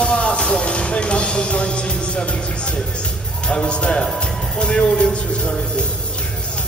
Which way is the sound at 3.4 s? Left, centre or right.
Left.